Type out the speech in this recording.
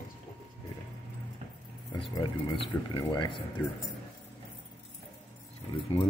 Yeah. That's where I do my stripping and waxing through. So there's one.